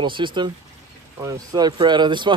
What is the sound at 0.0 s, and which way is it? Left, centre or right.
Speech, centre.